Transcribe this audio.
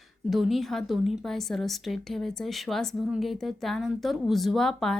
दोन्ही हात दोन्ही पाय सरळ स्ट्रेट ठेवायचा आहे. श्वास भरून घ्यायचा आहे. त्यानंतर उजवा पाय.